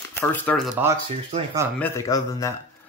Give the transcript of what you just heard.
First third of the box here. Still ain't found a mythic other than that.